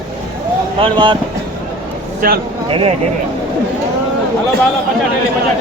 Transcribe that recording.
ત્રણ વાર ચાલ. હાલો હાલો, 50 ઠેલી, 50.